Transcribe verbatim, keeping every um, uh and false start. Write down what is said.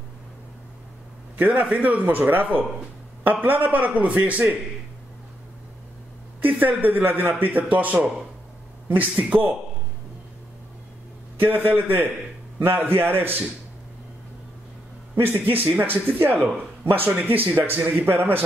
Και δεν αφήνετε τον δημοσιογράφο απλά να παρακολουθήσει. Τι θέλετε δηλαδή να πείτε τόσο μυστικό και δεν θέλετε να διαρρεύσει; Μυστική σύναξη, τι διάλογο. Μασονική σύνταξη είναι εκεί πέρα μέσα.